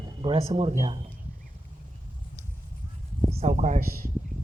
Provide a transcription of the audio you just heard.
डोळ्यासमोर घ्या. सावकाश.